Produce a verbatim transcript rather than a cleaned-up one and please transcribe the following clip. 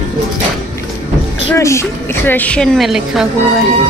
Russian में लिखा हुआ है।